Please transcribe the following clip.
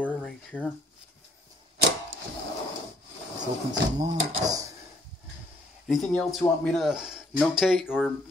Right here. This opens and locks. Anything else you want me to notate or